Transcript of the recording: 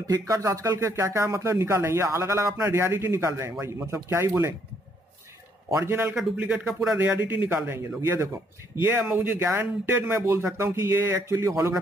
Fake cards आजकल के क्या क्या मतलब निकाल रहे हैं, ये अलग अलग अपना रियलिटी निकाल रहे हैं भाई, मतलब क्या ही बोले, ओरिजिनल का डुप्लीकेट का पूरा रियलिटी निकाल रहे हैं ये लोग। ये देखो, ये मुझे गारंटेड मैं बोल सकता हूँ कि ये एक्चुअली।